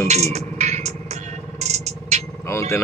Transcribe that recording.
Be. Only thing.